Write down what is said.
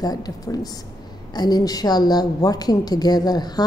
That difference. And inshallah, working together.